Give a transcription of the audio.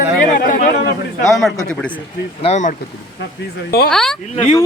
ನಾವೇ ಮಾಡ್ಕೋತೀವಿ ಬಿಡಿ ಸರ್, ನಾವೇ ಮಾಡ್ಕೋತೀವಿ. ನೀವು.